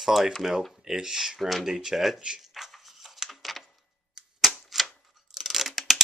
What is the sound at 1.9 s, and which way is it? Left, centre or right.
Speech, centre.